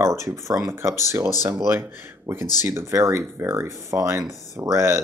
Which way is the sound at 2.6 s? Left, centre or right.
Right.